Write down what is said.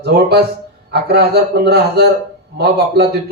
जवळपास 11,000 15,000 मॉब आपला तिथून.